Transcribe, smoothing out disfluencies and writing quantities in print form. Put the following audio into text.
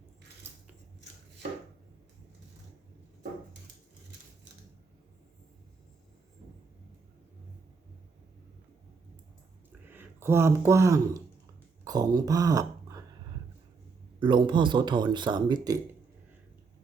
ความกว้าง ของภาพ หลวงพ่อโสธรสามมิติ